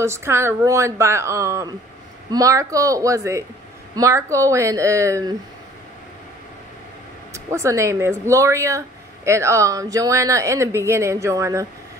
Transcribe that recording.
Was kind of ruined by Marco, was it Marco and what's her name is Gloria and Joanna in the beginning, Joanna.